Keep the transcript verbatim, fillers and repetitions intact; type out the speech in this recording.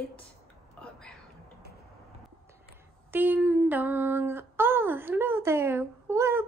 It around. Ding dong. Oh, hello there. Welcome.